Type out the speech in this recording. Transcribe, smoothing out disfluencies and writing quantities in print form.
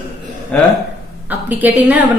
அப்படி கேட்டீங்கன்னா.